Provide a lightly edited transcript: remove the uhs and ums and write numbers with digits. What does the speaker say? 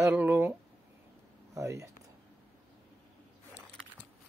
Ahí está.